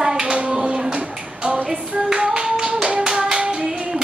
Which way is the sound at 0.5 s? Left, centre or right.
Right.